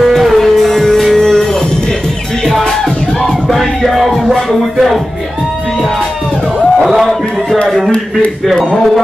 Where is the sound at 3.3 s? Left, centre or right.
Centre.